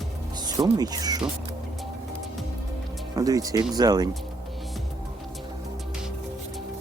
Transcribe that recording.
Сьомий чи що? Ну, дивіться, як зелень.